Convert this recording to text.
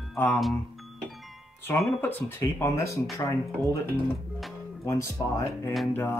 So I'm gonna put some tape on this and try and hold it in one spot, and